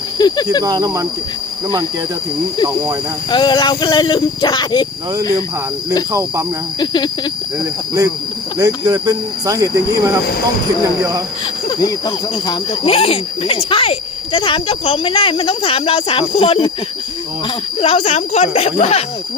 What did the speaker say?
คิดว่าน้ำมันแกจะถึงเต่างอยนะ เออ เราก็เลยลืมใจ เราเลยลืมผ่านลืมเข้าปั๊มนะเลยเกิดเป็นสาเหตุอย่างนี้มาครับ ต้องเข็นอย่างเดียวครับ นี่ต้องถามเจ้าของ นี่ไม่ใช่ จะถามเจ้าของไม่ได้ มันต้องถามเราสามคน เราสามคนแบบว่า